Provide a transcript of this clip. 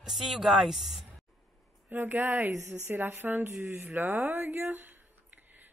See you guys. Hello guys, c'est la fin du vlog.